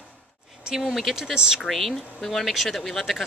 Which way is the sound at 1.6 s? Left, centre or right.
Centre.